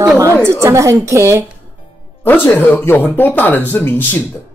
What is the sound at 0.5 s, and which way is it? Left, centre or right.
Speech, right.